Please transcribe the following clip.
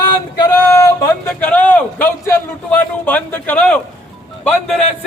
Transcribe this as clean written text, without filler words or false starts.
બંધ કરો, બંધ કરો, ગૌચર લૂંટવાનું બંધ કરો, બંધ રહેશે.